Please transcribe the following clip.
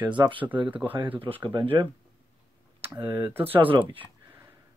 Zawsze tego hi-hatu troszkę będzie. Co trzeba zrobić?